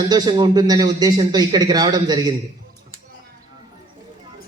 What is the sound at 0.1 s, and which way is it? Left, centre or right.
A man's voice, centre.